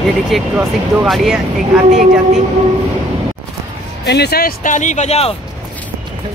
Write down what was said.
ये देखिए क्रॉसिंग दो गाड़ी है, एक आती एक जाती। NSS ताली बजाओ।